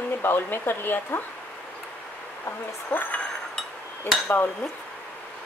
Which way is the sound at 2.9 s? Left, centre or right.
Left.